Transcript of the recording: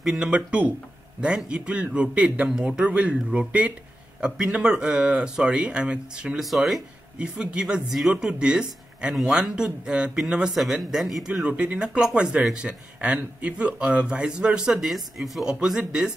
Pin number 2, then it will rotate, the motor will rotate pin number, sorry, I'm extremely sorry. If we give a 0 to this and 1 to pin number 7, then it will rotate in a clockwise direction. And if you vice versa this, if you opposite this,